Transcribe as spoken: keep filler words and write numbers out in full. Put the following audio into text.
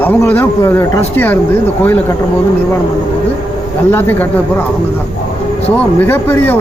அவங்க தான் இப்போ ட்ரஸ்டியாக இருந்து இந்த கோயிலை கட்டும்போது, நிர்மாணம் பண்ணும்போது எல்லாத்தையும் கட்டினது பூரா அவங்க தான். ஸோ மிகப்பெரிய.